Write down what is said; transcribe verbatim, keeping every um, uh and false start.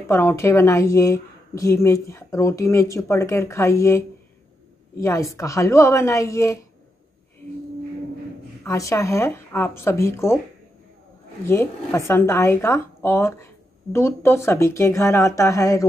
पराठे बनाइए, घी में रोटी में चुपड़ कर खाइए या इसका हलवा बनाइए। आशा है आप सभी को ये पसंद आएगा। और दूध तो सभी के घर आता है।